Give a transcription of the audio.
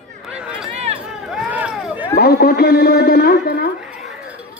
బాబు కోట్లో నిలువైతేనా?